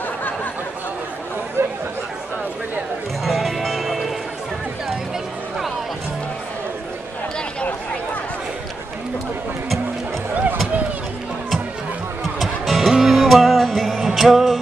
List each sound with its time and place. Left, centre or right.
1.6 s chatter: right
3.3 s music: centre
12.4 s music: centre